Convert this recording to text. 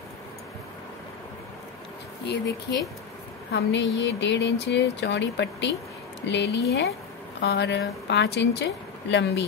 ये देखिए, हमने ये 1.5 इंच चौड़ी पट्टी ले ली है और 5 इंच लंबी।